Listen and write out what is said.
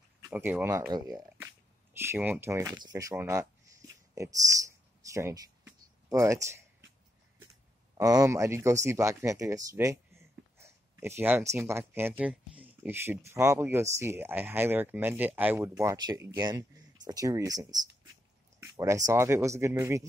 Okay, well, not really yet. She won't tell me if it's official or not. It's strange. But, I did go see Black Panther yesterday. If you haven't seen Black Panther, you should probably go see it. I highly recommend it. I would watch it again for two reasons. What I saw of it was a good movie.